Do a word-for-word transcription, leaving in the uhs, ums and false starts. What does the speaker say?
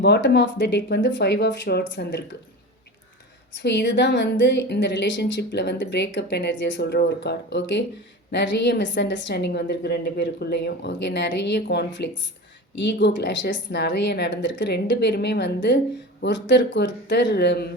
Bottom of the deck வந்து five of swords வந்திருக்கு. So இதுதான் வந்து இந்த ரிலேஷன்ஷிப்பில் வந்து பிரேக்கப் எனர்ஜியை சொல்கிற ஒரு கார்டு. ஓகே, நிறைய மிஸ் அண்டர்ஸ்டாண்டிங் வந்திருக்கு ரெண்டு பேருக்குள்ளேயும். ஓகே, நிறைய conflicts, ego clashes நிறைய நடந்திருக்கு. ரெண்டு பேருமே வந்து ஒருத்தருக்கு ஒருத்தர்.